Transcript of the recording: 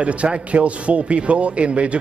Attack kills 4 people in Maiduguri.